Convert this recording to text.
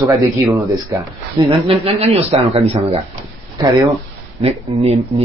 ができるのですか。ね、何をしたの、神様が。彼を、ね、